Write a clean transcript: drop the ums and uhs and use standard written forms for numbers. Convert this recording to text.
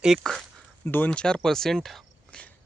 एक 2-4%.